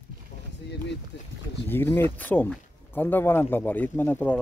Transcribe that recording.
Bahasi 27. 27 so'm. Qanday variantlar bor? Yetmana turar.